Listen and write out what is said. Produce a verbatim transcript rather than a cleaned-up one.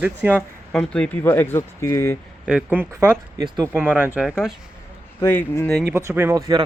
Tradycja. Mamy tutaj piwo Egzotyki Kumkwat, jest tu pomarańcza jakaś. Tutaj nie potrzebujemy otwierać.